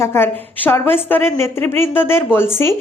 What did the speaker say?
শাখার সর্বস্তরের নেতৃবৃন্দদের বলছি,